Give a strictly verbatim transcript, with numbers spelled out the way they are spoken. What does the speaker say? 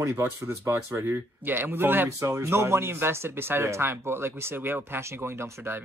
twenty bucks for this box right here. Yeah, and we literally have no money invested besides yeah. our time, but like we said, we have a passion going dumpster diving.